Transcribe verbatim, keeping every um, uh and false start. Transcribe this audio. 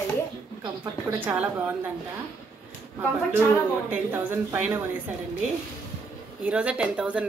Comfort కూడా చాలా బాగుందంట. మా పండు టెన్ థౌజండ్ పైన కొనేసాడండి ఈరోజే టెన్ థౌజండ్.